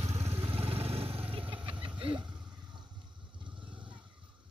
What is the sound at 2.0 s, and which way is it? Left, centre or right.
Vehicle, right.